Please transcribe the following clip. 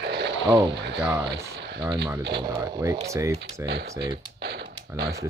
Oh my gosh. I might as well die. Wait, save, save, save. I know I should have.